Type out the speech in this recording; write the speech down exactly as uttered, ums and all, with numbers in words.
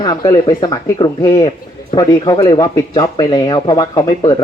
ทำก็เลยไปสมัครที่กรุงเทพ พอดีเขาก็เลยว่าปิดจ็อบไปแล้ว เพราะว่าเขาไม่เปิด